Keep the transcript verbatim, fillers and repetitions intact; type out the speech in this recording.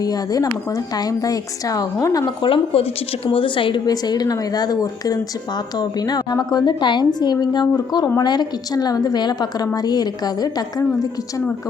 முடியாது. நமக்கு வந்து டைம் தான் எக்ஸ்ட்ரா ஆகும். நம்ம குழம்பு கொதிச்சுட்டு இருக்கும்போது side by side நம்ம ஏதாவது ஒர்க் இருந்துச்சு பார்த்தோம் அப்படின்னா நமக்கு வந்து டைம் சேவிங்காகவும் இருக்கும். ரொம்ப நேரம் கிச்சனில் வந்து வேலை பார்க்குற மாதிரியே இருக்காது. டக்குன்னு வந்து கிச்சன் ஒர்க்கை.